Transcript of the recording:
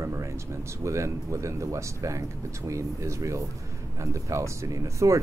Arrangements within the West Bank between Israel and the Palestinian Authority.